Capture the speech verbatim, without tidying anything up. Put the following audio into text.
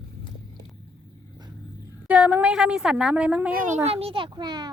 เจอมั้งไหมคะ มีสัตว์น้ำอะไรมั้งไหม ไม่มีค่ะมีแต่คราว